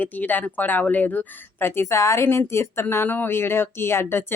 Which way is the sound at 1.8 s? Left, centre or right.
Left.